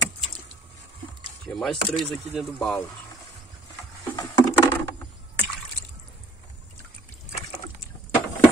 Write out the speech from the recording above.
Tinha mais três aqui dentro do balde.